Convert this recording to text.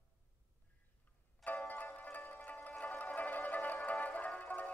(no speech)